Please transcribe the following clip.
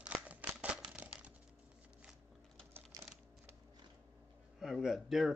All right, we got Derrick.